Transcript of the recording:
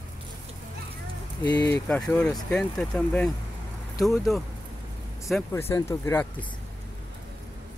E cachorros quentes também. Tudo 100% grátis.